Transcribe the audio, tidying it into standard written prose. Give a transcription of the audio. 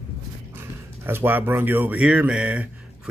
That's why I brung you over here, man.